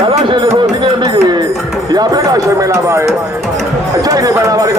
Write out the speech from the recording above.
လာရှင်တွေကို စီးနေပြီး ယာဘက်က ယှဉ်ပြိုင်လာပါတယ်။ အကြိုက်တွေ ပါလာပါတယ်။